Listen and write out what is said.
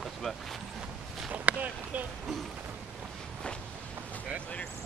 That's back. Welcome back. What's up? Okay. Later.